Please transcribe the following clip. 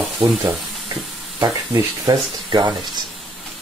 Runter. Backt nicht fest, gar nichts.